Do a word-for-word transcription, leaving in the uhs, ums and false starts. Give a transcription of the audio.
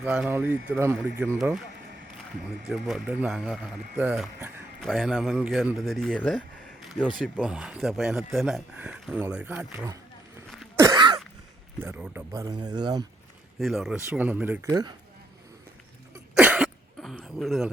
காணொளி இத்துடன் முடிக்கின்றோம். முடிச்சு போட்டு நாங்கள் அடுத்த பயணம் எங்கேன்னு தெரியலை, யோசிப்போம். அடுத்த பயணத்தை நான் உங்களை காட்டுறோம். இந்த ரோட்டை பாருங்கள், இதுதான். இதில் ஒரு ரெஸ்டாரண்ட் இருக்குது, வீடுகள்.